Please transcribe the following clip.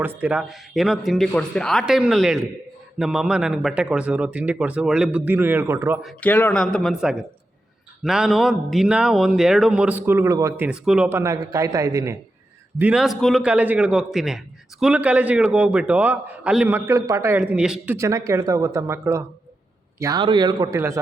ಕೊಡಿಸ್ತೀರಾ, ಏನೋ ತಿಂಡಿ ಕೊಡಿಸ್ತೀರಾ, ಆ ಟೈಮ್ನಲ್ಲಿ ಹೇಳ್ರಿ, ನಮ್ಮಮ್ಮ ನನಗೆ ಬಟ್ಟೆ ಕೊಡಿಸಿದ್ರು, ತಿಂಡಿ ಕೊಡಿಸಿದ್ರು, ಒಳ್ಳೆ ಬುದ್ಧಿನೂ ಹೇಳ್ಕೊಟ್ರು, ಕೇಳೋಣ ಅಂತ ಮನಸ್ಸಾಗುತ್ತೆ. ನಾನು ದಿನ ಒಂದು 2-3 ಸ್ಕೂಲ್ಗಳಿಗೆ ಹೋಗ್ತೀನಿ. ಸ್ಕೂಲ್ ಓಪನ್ ಆಗಕ್ಕೆ ಕಾಯ್ತಾ ಇದ್ದೀನಿ. ದಿನ ಸ್ಕೂಲು ಕಾಲೇಜುಗಳಿಗೆ ಹೋಗ್ತೀನಿ. ಸ್ಕೂಲು ಕಾಲೇಜುಗಳಿಗೆ ಹೋಗ್ಬಿಟ್ಟು ಅಲ್ಲಿ ಮಕ್ಳಿಗೆ ಪಾಠ ಹೇಳ್ತೀನಿ. ಎಷ್ಟು ಚೆನ್ನಾಗಿ ಕೇಳ್ತಾವೆ ಗೊತ್ತಾ ಮಕ್ಕಳು? ಯಾರೂ ಹೇಳ್ಕೊಟ್ಟಿಲ್ಲ ಸರ್.